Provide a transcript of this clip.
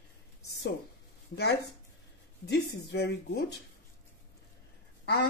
So guys, this is very good. And